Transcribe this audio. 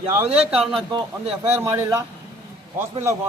ಯಾವುದೇ ಕಾರಣಕ್ಕೂ ಒಂದು FIR ಮಾಡಿಲ್ಲ. ಹಾಸ್ಪಿಟಲ್.